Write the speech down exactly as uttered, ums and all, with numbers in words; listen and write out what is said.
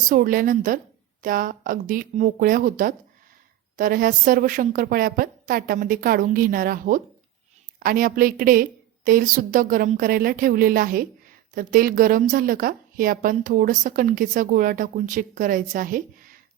सोडल्यानंतर त्या अगदी मोकळ्या होतात. तर ह्या सर्व शंकरपाळ्या आपण ताटामध्ये काढून घेणार आहोत. आणि आपल्या इकडे तेलसुद्धा गरम करायला ठेवलेलं आहे. तर तेल गरम झालं का हे आपण थोडंसं कणकेचा गोळा टाकून चेक करायचं आहे.